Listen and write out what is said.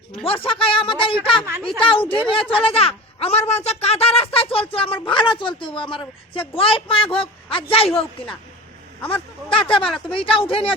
বর্ষাকালে আমাদের ইটা ইটা উঠে নিয়ে চলে যা। আমার মনে হচ্ছে কাদা রাস্তায় চলছে, আমার ভালো চলতে হবে। আমার সে গয় পাক হোক আর যাই হোক কিনা, আমার তাতে বেলা তুমি এটা উঠে নিয়ে।